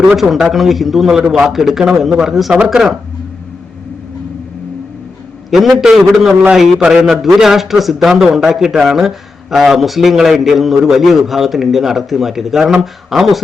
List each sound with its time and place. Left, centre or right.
0.1 s speech: centre
5.5 s a man's voice: centre